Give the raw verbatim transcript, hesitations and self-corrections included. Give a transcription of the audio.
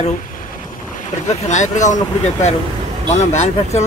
ప్రతిపక్ష నాయకుడిగా ఉన్నప్పుడు చెప్పారు, మొన్న మేనిఫెస్టోలో.